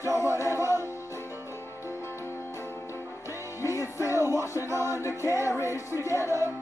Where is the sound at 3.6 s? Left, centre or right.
Left.